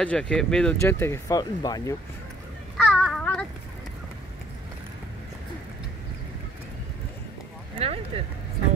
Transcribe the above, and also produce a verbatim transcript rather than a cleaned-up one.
Che vedo gente che fa il bagno. Veramente.